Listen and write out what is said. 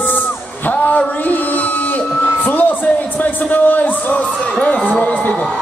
Harry Floor Seats, make some noise. Yeah, these are all these people.